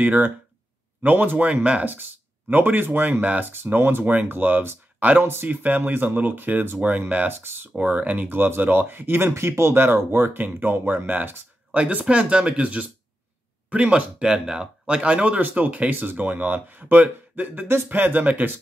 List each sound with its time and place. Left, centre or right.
0.0 s speech: right
2.5 s speech: right
5.2 s speech: right
5.5 s speech: right
7.1 s speech: right
7.3 s speech: right
7.8 s speech: right
9.4 s speech: right
11.7 s speech: right